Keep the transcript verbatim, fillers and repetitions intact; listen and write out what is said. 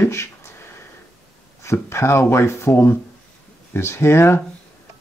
The power waveform is here.